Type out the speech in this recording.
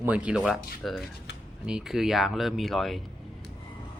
60,000 กิโลละเออ อันนี้คือยางเริ่มมีรอย